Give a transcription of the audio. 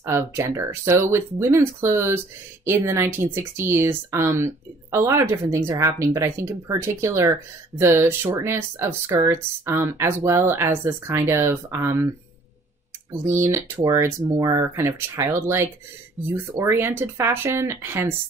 of gender. So with women's clothes in the 1960s, a lot of different things are happening, but I think in particular, the shortness of skirts, as well as this kind of lean towards more kind of childlike, youth-oriented fashion, hence